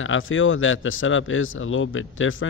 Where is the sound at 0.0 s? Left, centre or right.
Left.